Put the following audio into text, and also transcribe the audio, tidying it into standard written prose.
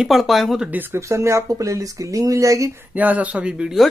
पढ़ पाए हो तो डिस्क्रिप्शन में आपको प्लेलिस्ट की लिंक मिल जाएगी, जहां से आप सभी वीडियो।